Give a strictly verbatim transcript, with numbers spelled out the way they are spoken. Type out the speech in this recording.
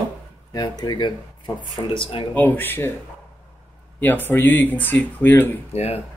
Yeah, pretty good from, from this angle. Oh shit. Yeah, for you, you can see it clearly. Yeah.